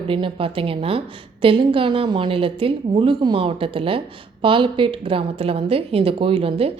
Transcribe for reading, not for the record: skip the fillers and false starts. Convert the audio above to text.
அப்படின்னு பார்த்தீங்கன்னா, தெலுங்கானா மாநிலத்தில் முலுகு மாவட்டத்தில் பாலப்பேட் கிராமத்தில் வந்து இந்த கோயில் வந்து.